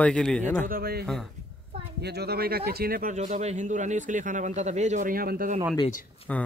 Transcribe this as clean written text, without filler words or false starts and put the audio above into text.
के लिए है ना? जोधाबाई। हाँ। ये जोधाबाई का किचन है, पर जोधाबाई हिंदू रानी, उसके लिए खाना बनता था वेज और यहाँ बनता था नॉन वेज। हाँ।